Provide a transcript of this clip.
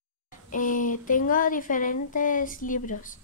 Tengo diferentes libros.